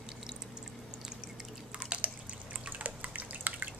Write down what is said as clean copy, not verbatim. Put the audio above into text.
(no speech)